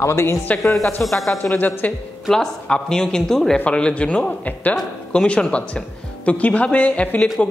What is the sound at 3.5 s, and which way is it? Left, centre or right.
Speech, centre.